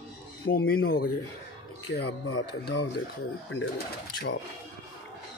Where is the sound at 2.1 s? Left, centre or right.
Left.